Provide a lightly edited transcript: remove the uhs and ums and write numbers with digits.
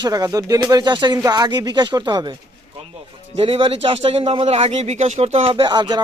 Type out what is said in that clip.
টাকা। তো ডেলিভারি চার্জটা কিন্তু আগেই বিকাশ করতে হবে, ডেলিভারি চার্জটা কিন্তু আমাদের আগেই বিকাশ করতে হবে। আর যারা